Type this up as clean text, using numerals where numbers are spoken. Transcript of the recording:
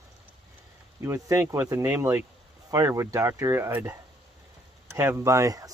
You would think with a name like Firewood Doctor, I'd have my